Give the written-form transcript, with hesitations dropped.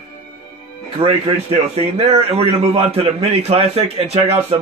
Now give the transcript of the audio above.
Great, great steel scene there. And we're going to move on to the mini classic and check out some